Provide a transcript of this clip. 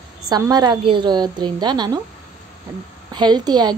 Summer ಆಗಿರೋದ್ರಿಂದ ನಾನು ಹೆಲ್ತಿಯಾಗಿ.